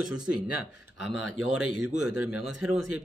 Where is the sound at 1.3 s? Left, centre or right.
Right.